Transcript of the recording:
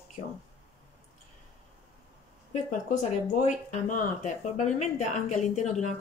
Occhio. Qui è qualcosa che voi amate, probabilmente anche all'interno di una